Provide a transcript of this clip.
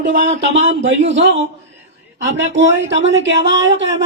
વાળા તમામ ભાઈઓ છો, આપણે કોઈ તમને કહેવા આવ્યો કે અમે.